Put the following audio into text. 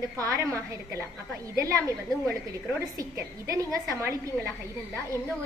பாரமாக இருக்கலாம். அப்ப இதெல்லாமே வந்து உங்களுக்கு இருக்கிற ஒரு சிக்கல். இதை நீங்க சமாளிப்பீங்களாக இருந்தா எந்த ஒரு